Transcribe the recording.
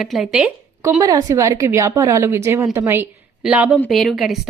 అట్లయితే కుంభరాశి వారికి వ్యాపారాలు విజయవంతమై లాభం పేరు గడిస్తారు.